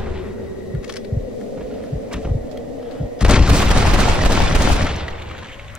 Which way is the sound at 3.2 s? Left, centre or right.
Right.